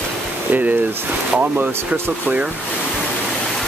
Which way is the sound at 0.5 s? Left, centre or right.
Right.